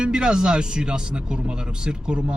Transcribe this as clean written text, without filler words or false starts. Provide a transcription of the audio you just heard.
Biraz daha üstüydü aslında korumalarım. Sırt koruma,